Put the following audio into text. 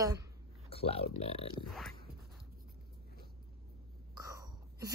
Cloudman.